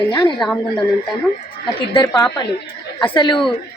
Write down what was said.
నేను రామగుండంలో ఉంటాను. నాకు ఇద్దరు పాపలు. అసలు.